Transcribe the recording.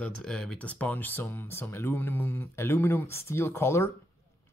With the sponge some aluminum steel color.